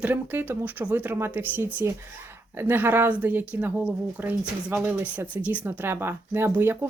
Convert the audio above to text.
Витримки, тому що витримати всі ці негаразди, які на голову українців звалилися, це дійсно треба неабияку.